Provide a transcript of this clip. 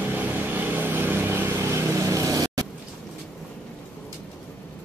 (no speech)